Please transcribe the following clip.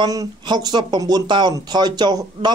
1069តោនថយចុះ